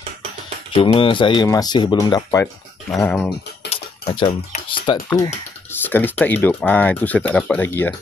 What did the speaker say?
Cuma saya masih belum dapat macam start tu sekali start hidup. Itu saya tak dapat lagi lah.